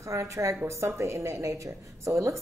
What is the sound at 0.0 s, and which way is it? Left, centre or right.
A woman's voice, right.